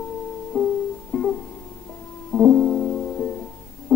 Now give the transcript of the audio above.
(no speech)